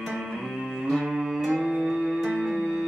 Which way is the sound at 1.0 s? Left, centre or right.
Centre.